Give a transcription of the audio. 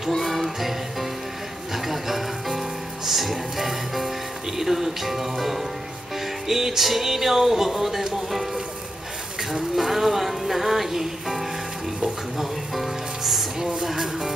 なんてたかが知れているけど、1秒でも構わない僕のそば。